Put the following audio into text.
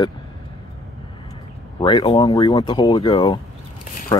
Right along where you want the hole to go.